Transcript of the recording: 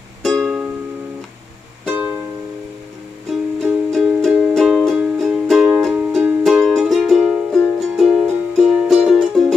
(no speech)